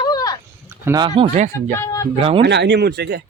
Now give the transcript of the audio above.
અને આ શું છે સંજ્યા ગ્રાઉન્ડ? અને હનીમૂન છે.